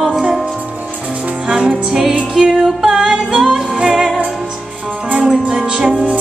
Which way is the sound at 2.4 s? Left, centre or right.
Right.